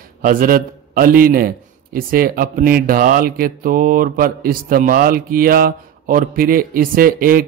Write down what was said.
हज़रत अली ने इसे अपनी ढाल के तौर पर इस्तेमाल किया और फिर इसे एक।